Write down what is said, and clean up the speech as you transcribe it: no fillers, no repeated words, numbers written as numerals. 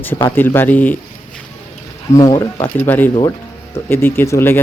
হচ্ছে পাতিলবাড়ি মোড়, পাতিলবাড়ি রোড। তো এদিকে চলে গেছে।